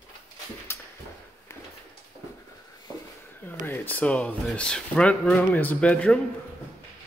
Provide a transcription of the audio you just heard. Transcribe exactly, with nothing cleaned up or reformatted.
All right, so this front room is a bedroom.